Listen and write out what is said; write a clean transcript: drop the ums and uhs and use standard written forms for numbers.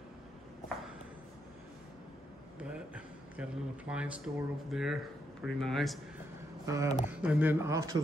But got a little appliance door over there, pretty nice. And then off to